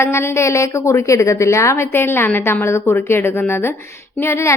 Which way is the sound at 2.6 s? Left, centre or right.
Left.